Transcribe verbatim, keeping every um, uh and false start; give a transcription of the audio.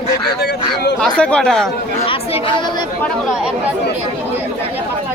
আছে কয়টা? আছে একটা, কটা? একটা, দুটো, তিনটে, চারটে, পাঁচটা।